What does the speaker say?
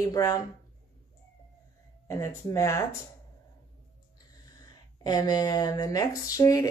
Brown, and it's matte. And then the next shade